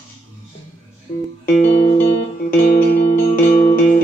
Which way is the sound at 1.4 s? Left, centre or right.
Left.